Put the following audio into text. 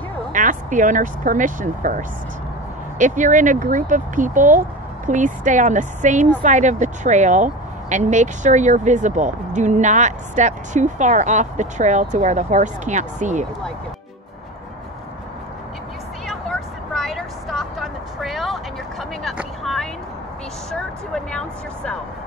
Ask the owner's permission first. If you're in a group of people, please stay on the same side of the trail and make sure you're visible. Do not step too far off the trail to where the horse can't see you. If you see a horse and rider stopped on the trail and you're coming up behind, be sure to announce yourself.